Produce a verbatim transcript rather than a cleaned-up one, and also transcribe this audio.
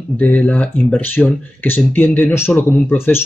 De la inversión, que se entiende no solo como un proceso.